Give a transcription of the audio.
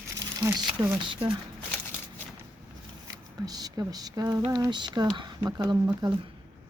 Başka başka. Başka başka başka. Bakalım bakalım.